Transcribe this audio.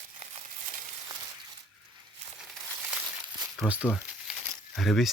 Просто гриби.